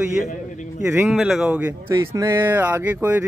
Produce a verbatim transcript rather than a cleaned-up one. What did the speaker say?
ये ये रिंग में लगाओगे तो इसमें आगे कोई।